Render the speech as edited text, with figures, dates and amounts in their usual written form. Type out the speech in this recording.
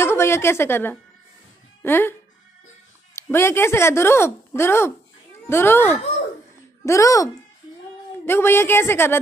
देखो भैया कैसे कर रहा है, भैया कैसे कर, ध्रुव ध्रुव ध्रुव ध्रुव, देखो भैया कैसे कर रहा।